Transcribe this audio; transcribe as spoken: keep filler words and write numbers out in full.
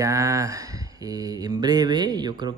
Ya eh, en breve, yo creo.